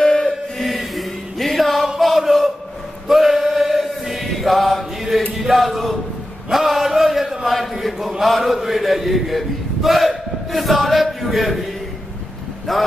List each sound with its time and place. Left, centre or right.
0.0 s chant: centre
0.3 s chant: centre
5.4 s speech: centre
6.5 s a sound: centre
8.2 s chant: centre
12.7 s speech: centre